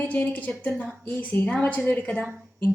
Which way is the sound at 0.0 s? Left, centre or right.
Left.